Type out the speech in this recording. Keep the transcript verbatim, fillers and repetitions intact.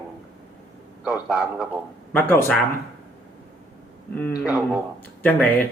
เก้าสามครับผม มาเก้าสามอืม ครับผม จังไหน